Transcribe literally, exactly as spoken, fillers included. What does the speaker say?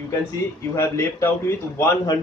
You can see you have left out with one hundred.